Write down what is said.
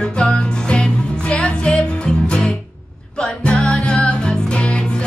Bunks and stereotypically gay, but none of us cared.